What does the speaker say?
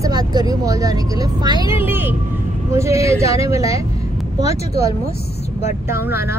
से बात कर रही हूँ मॉल जाने के लिए। फाइनली मुझे जाने मिला है, पहुंच चुके almost, but town आना।